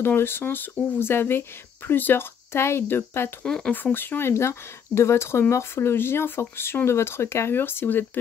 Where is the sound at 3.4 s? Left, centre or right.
Centre.